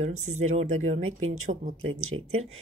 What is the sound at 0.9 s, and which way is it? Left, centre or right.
Speech, right.